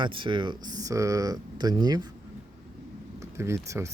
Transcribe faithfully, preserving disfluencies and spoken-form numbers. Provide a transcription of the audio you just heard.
З тонів. Подивіться, ось.